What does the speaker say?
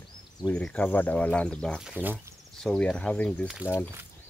We recovered our land back. So we are having this land.